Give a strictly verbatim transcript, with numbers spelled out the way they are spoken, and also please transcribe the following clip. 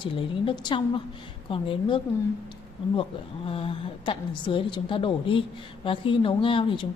Chỉ lấy nước trong thôi, còn cái nước luộc cặn ở dưới thì chúng ta đổ đi. Và khi nấu ngao thì chúng